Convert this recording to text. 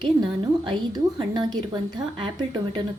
ನಾನು 5 ಹಣ್ಣಾಗಿರುವಂತಹ ಆ್ಯಪಲ್ ಟೊಮೆಟೊನ.